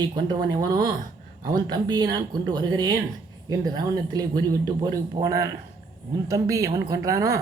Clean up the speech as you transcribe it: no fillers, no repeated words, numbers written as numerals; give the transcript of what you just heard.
கொன்றவன் எவனோ அவன் தம்பியை நான் கொன்று வருகிறேன் என்று ராவணத்திலே கூறிவிட்டு போருக்கு போனான். உன் தம்பி எவன் கொன்றானோ?